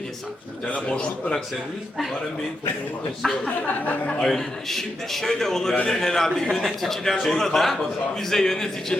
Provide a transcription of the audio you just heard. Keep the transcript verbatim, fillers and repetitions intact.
Bir tane boşluk bıraksaydınız Muharrem Bey'in fotoğrafı olsun. Hayır. Şimdi şöyle olabilir Yani herhalde, yöneticiler şey orada, kalkmadı. Müze yöneticileri.